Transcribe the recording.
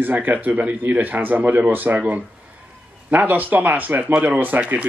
12-ben itt Nyíregyházán, Magyarországon. Nádas Tamás lett Magyarország képviselő.